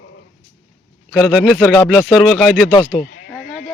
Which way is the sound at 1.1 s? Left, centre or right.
Centre.